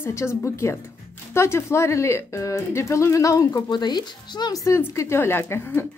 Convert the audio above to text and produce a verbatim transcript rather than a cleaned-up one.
Acest buchet. Toate floarele de pe lume n-au încăput aici și nu-mi strâns câte o leacă.